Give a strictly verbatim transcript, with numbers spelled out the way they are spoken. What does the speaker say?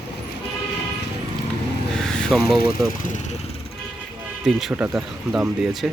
সম্ভবত তিনশো টাকা দাম দিয়েছে।